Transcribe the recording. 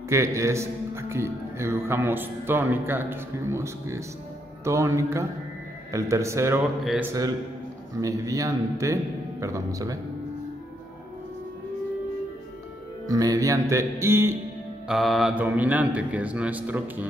Que es aquí dibujamos tónica, aquí escribimos que es tónica. El tercero es el mediante, perdón, no se ve. Mediante y dominante, que es nuestro quinto.